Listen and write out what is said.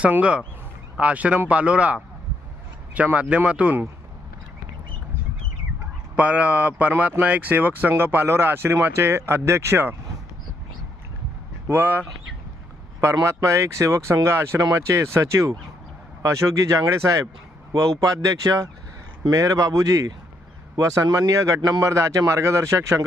संघ आश्रम पालोराच्या माध्यमातून परमात्मा एक सेवक संघ पालोरा आश्रमाचे अध्यक्ष व परमात्मा एक सेवक संघ आश्रमाचे सचिव अशोकजी जांगडे साहेब व उपाध्यक्ष मेहर बाबूजी व सन्माननीय गट नंबर 10चे मार्गदर्शक शंकर.